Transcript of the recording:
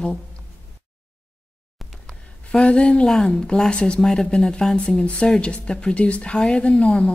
Further inland, glaciers might have been advancing in surges that produced higher than normal